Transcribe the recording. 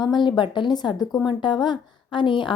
మమ్మల్ని బట్టల్ని సర్దుకోమంటావా అని.